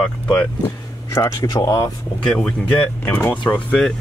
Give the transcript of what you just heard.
But traction control off, we'll get what we can get and we won't throw a fit.